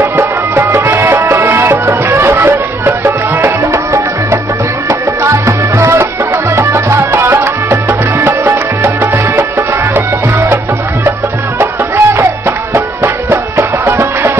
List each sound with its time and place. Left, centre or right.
0.1 s music: right
3.7 s music: right
11.6 s music: right